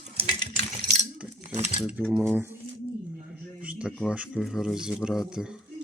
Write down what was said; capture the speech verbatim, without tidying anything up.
Таке придумали, що так важко його розібрати.